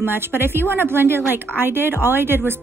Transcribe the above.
Much, but if you want to blend it like I did, all I did was